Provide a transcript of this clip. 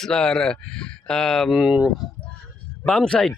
আর বাম সাইড।